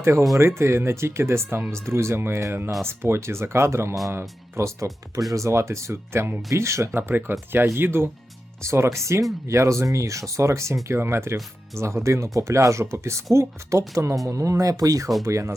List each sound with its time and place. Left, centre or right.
0.0 s speech: right
7.1 s speech: right